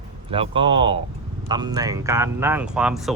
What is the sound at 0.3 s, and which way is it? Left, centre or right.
Speech, centre.